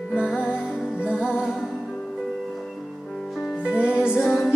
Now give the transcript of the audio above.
My love, there's only